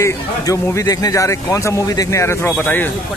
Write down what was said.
जो मूवी देखने जा रहे, कौन सा मूवी देखने आ रहे, थोड़ा बताइए।